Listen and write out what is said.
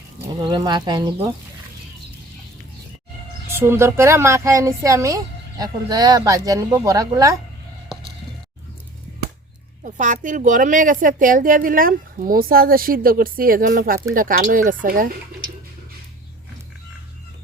এভাবে মাখায় নিব, সুন্দর করে মাখায় নিছি আমি। এখন যাই বাজিয়ে নিব বড়াগুলা। পাতিল গরম হয়ে গেছে, তেল দিয়ে দিলাম। মোচা যে সিদ্ধ করছি এজন্য পাতিলটা কালো হয়ে গেছে গা।